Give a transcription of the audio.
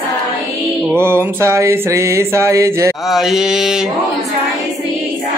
Om Sai Shri Sai Jaya Sai.